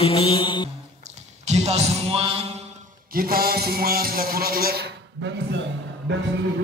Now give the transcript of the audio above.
Ini kita semua selaku rakyat bangsa dan seluruh.